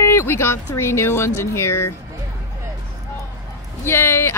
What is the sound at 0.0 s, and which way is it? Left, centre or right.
Speech, left.